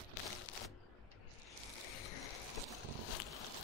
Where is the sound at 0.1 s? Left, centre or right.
Left.